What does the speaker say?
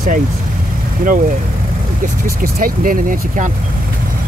Sides. You know, it just gets tightened in and then she can't.